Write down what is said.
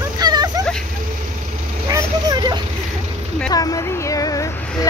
Time of the year.